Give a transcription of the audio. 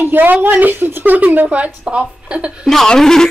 Your one is doing the right stuff. No.